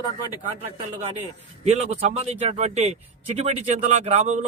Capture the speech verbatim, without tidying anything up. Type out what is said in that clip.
ఉన్నటువంటి కాంట్రాక్టర్లు కానీ, వీళ్లకు సంబంధించినటువంటి చిటిమిటి చింతల గ్రామంలో.